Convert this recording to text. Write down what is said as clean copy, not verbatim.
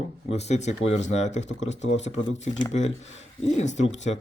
Ви всі цей колір знаєте, хто користувався продукцією JBL. І інструкція.